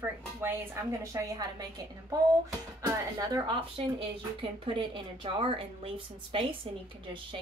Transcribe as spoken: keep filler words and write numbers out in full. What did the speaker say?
Different ways. I'm gonna show you how to make it in a bowl. Uh, another option is you can put it in a jar and leave some space, and you can just shake.